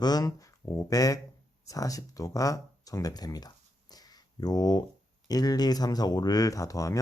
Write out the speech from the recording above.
540도가 정답이 됩니다. 요 1, 2, 3, 4, 5를 다 더하면.